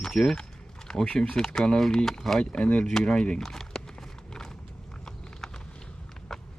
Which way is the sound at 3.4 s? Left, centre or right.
Centre.